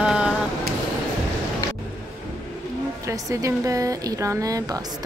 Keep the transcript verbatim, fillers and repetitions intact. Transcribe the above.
رسیدیم به ایران باستان.